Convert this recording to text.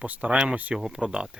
Постараємось його продати.